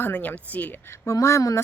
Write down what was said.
Цілі. Ми маємо.